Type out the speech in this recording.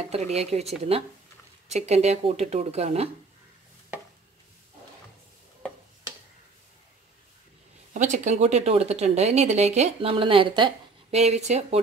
നേരത്തെ റെഡിയാക്കി വെച്ചിരുന്ന ചിക്കന്റെ കൂട്ടിട്ട് കൊടുക്കുകയാണ്. അപ്പോൾ ചിക്കൻ കൂട്ടിട്ട് കൊടുത്തിട്ടുണ്ട്. ഇനി ഇതിലേക്ക് നമ്മൾ നേരത്തെ വേവിച്ച് പൊടി